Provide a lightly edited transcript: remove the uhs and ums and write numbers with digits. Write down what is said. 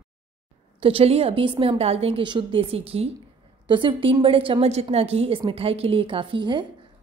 तो चलिए अभी इसमें हम डाल देंगे शुद्ध देसी घी। तो सिर्फ 3 बड़े चम्मच जितना घी इस मिठाई के लिए काफ़ी है।